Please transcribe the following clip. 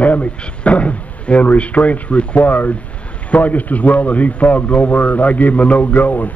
Dynamics and restraints required. Probably just as well that he fogged over and I gave him a no-go and